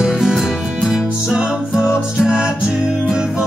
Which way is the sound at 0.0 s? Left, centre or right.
Centre.